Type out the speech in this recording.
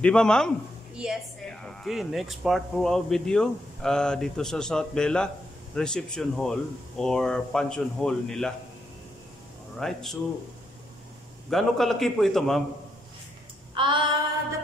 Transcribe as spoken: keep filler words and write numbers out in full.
Di ba, ma'am? Yes, sir. Okay, next part for our video, uh, dito sa South Villa, reception hall or pension hall nila. Alright, so gaano kalaki po ito, ma'am? Ah, the